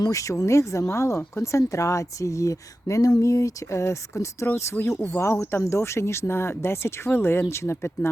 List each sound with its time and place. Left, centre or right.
0.0 s speech: left